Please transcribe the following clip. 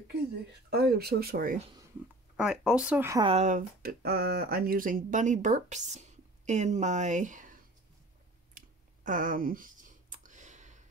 Goodness, I am so sorry. I also have, I'm using Bunny Burps in my